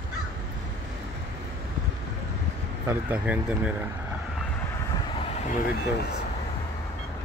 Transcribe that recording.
Harta gente, miren. Saluditos.